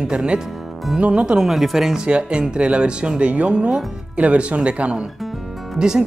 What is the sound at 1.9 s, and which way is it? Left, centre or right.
Speech, right.